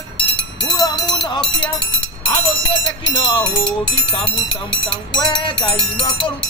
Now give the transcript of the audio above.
Muno munokia agũtuĩte kino ũbika musamsangwe Ngai no akũrute.